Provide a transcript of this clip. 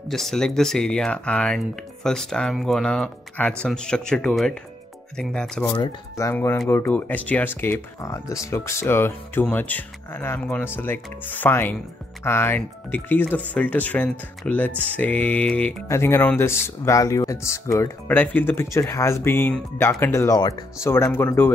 Just select this area and first I'm gonna add some structure to it. I think that's about it. I'm gonna go to HDRscape. This looks too much, and I'm gonna select fine and decrease the filter strength to, let's say, I think around this value it's good, but I feel the picture has been darkened a lot. So what I'm gonna do